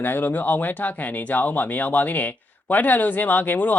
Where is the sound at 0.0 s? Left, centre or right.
Left.